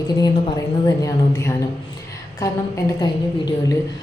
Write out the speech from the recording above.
എന്ന് പറയുന്നത് തന്നെയാണോ ധ്യാനം? കാരണം എന്റെ കഴിഞ്ഞ വീഡിയോയിൽ